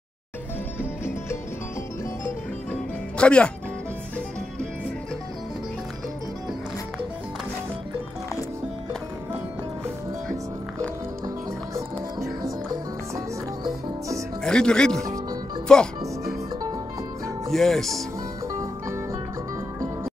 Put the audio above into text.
Très bien. Rythme, rythme. Fort. Yes.